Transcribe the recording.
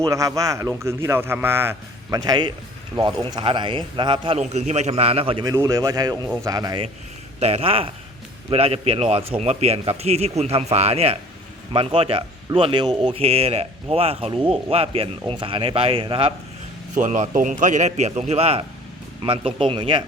นะครับว่าโรงกลึงที่เราทำมามันใช้หลอดองศาไหนนะครับ ถ้าโรงกลึงที่ไม่ชำนาญนะเขาจะไม่รู้เลยว่าใช้องศาไหน แต่ถ้า เวลาจะเปลี่ยนหลอดส่งมาเปลี่ยนกับที่ที่คุณทำฝาเนี่ย มันก็จะรวดเร็วโอเคแหละ เพราะว่าเขารู้ว่าเปลี่ยนองศาไหนไปนะครับ ส่วนหลอดตรงก็จะได้เปรียบตรงที่ว่า มันตรงๆอย่างเงี้ย